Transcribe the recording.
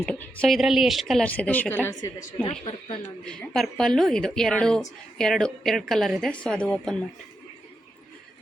So ಇದರಲ್ಲಿ ಎಷ್ಟು colours ಇದೆ ಶ್ವೇತಾ? ಕಲರ್ಸ್ ಇದೆ ಶ್ವೇತಾ. ಪರ್ಪಲ್ ಒಂದಿದೆ. ಪರ್ಪಲ್ಲು ಇದು ಎರಡು ಎರಡು ಎರಡು ಕಲರ್ ಇದೆ. ಸೊ ಅದು ಓಪನ್ ಮಾಡಿ.